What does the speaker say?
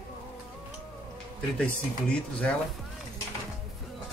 35 litros ela.